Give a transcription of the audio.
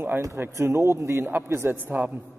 Einträgt, Synoden, die ihn abgesetzt haben.